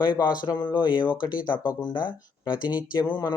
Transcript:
పాసురముల్లో ఏ ఒక్కటి తప్పకుండా ప్రతినిత్యము మనం.